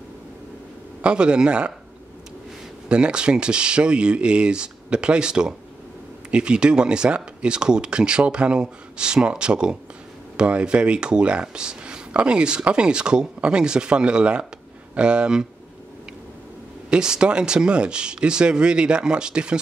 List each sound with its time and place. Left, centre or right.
1.0 s speech: centre
2.9 s speech: centre
16.9 s speech: centre